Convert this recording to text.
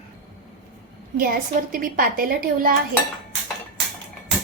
गॅसवरती मी पातेलं ठेवलं आहे.